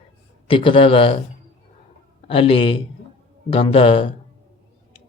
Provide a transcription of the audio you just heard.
ತಿಕ್ಕಿದಾಗ ಅಲ್ಲಿ ಗಂಧ.